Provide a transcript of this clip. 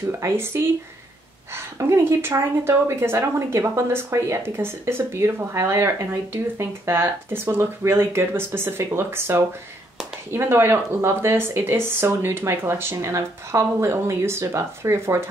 Too icy. I'm gonna keep trying it though, because I don't want to give up on this quite yet, because it is a beautiful highlighter and I do think that this would look really good with specific looks. So even though I don't love this, it is so new to my collection and I've probably only used it about 3 or 4